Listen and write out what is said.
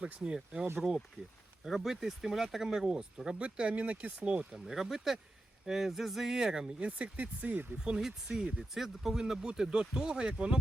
Комплексні обробки, робити стимуляторами росту, робити амінокислотами, робити ЗЗРами, інсектициди, фунгіциди. Це повинно бути до того, як воно.